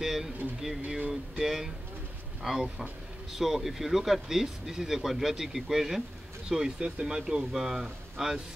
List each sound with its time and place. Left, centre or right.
0.0 s speech: centre
0.8 s a sound: right
1.4 s speech: centre